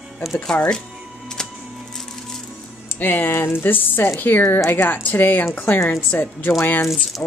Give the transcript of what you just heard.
of the card. And this set here I got today on clearance at Joann's.